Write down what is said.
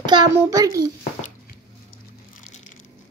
Kamu pergi.